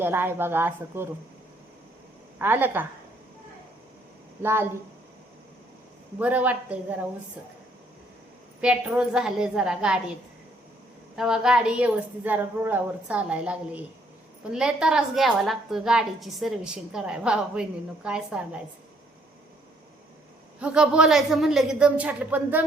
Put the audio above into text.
आहे बघा असं करून आलं का लाली, बरं वाटतंय जरा उसक. पेट्रोल झाले जरा गाडीत, तेव्हा गाडी व्यवस्थित जरा रुळावर चालायला लागली. पण लय त्रास घ्यावा लागतो गाडीची सर्व्हिसिंग कराय. भावा बहिणीनं काय सांगायचं हो का, बोलायचं म्हणलं की दम छाटले, पण दम.